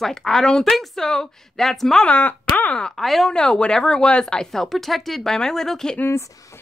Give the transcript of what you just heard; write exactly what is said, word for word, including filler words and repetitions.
Like, I don't think so. That's mama. Uh, I don't know. Whatever it was, I felt protected by my little kittens.